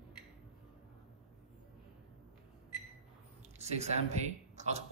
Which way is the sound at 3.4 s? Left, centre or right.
Centre.